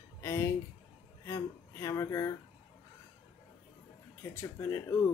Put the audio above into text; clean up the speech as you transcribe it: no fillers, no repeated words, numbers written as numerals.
Egg, hamburger, ketchup in it. Ooh.